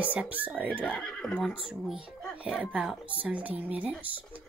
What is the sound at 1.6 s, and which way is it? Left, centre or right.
A woman's voice, centre.